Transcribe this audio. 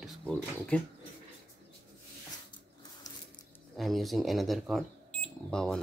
School. Okay, I am using another card, Bhavana.